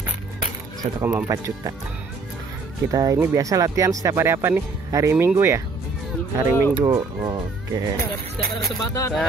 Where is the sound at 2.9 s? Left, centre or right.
Right.